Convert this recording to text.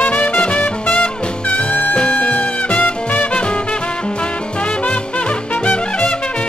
(no speech)